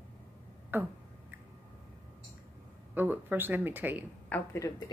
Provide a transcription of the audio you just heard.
Oh, first let me tell you, outfit of the day.